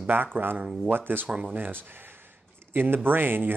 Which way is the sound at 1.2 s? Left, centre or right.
Centre.